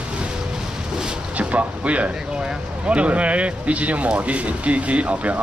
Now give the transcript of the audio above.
100几个？我两个。你这种毛去后壁。